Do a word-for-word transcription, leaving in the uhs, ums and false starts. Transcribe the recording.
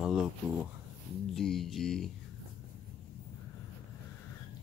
My local D G.